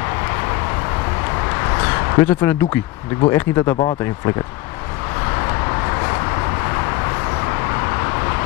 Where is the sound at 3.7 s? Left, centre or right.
Centre.